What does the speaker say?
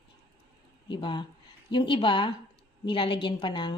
Diba? Yung iba, nilalagyan pa ng